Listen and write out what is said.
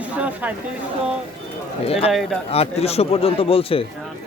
3800 পর্যন্ত বলছে।